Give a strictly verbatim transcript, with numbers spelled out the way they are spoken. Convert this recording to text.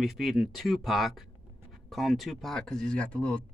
Be feeding Tupac. Call him Tupac because he's got the little